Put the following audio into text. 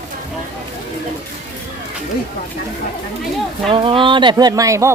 อ๋อได้เพื่อนใหม่บ่?